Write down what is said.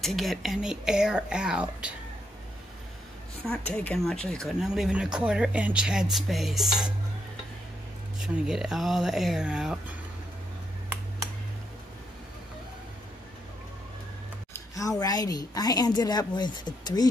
To get any air out. It's not taking much liquid. And I'm leaving a 1/4 inch headspace. Just trying to get all the air out. Alrighty, I ended up with 3